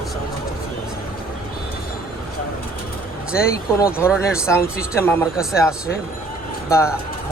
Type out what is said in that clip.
যেই কোনো ধরনের সাউন্ড সিস্টেম আমার কাছে আসে বা।